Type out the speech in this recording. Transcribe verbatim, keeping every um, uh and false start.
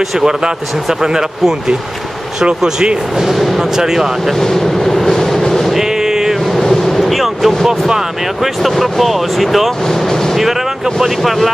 Se guardate senza prendere appunti, solo così non ci arrivate. E io ho anche un po' fame. A questo proposito mi verrebbe anche un po' di parlare.